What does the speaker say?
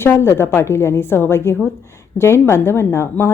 विशालदादा पाटील यांनी सहभागी होत जैन बांधवांना.